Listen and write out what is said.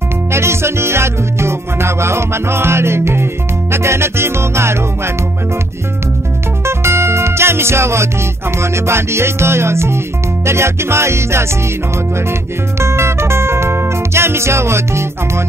Elisoni ya tutio mwana wa omano alenge. Nakene timo ngaro mwana manoti. Chamisogoti amone bandi yeito yonsi. Teria kimaija sino twarenge. Chamisogoti amone.